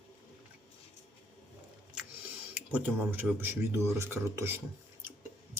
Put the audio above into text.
Потім вам ще випущу відео, розкажу точно.